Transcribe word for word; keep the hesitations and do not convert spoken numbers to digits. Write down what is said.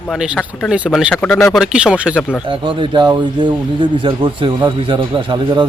মানে স্বাক্ষরটা নিয়েছে, মানে স্বাক্ষরটা নেওয়ার পরে কি সমস্যা হয়েছে আপনার? এখন এটা ওই যে উনি যে বিচার করছে, ওনার বিচারকরা শালিদারা।